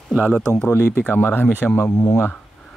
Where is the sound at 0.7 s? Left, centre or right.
Left.